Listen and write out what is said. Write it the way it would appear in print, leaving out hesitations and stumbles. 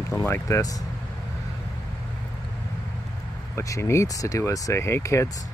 Something like this. What she needs to do is say, hey kids,